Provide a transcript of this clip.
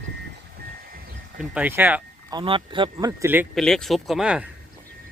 ขึ้นไปแค่เอาน็อตครับ มันจะเล็กเป็นเล็กซุบเข้ามา